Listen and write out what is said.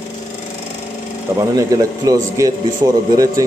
طبعا هنا قال لك close gate before operating.